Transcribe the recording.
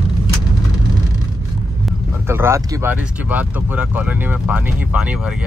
और कल रात की बारिश के बाद तो पूरा कॉलोनी में पानी ही पानी भर गया।